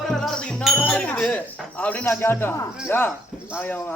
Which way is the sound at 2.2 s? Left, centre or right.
Left.